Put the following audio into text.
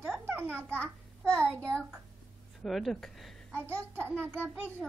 Ott vannak a földök. Földök? Az ott vannak a.